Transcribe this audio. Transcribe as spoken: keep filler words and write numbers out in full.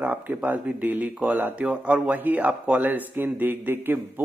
आपके पास भी daily call आती है और वही आप कॉलर स्क्रीन देख देख के।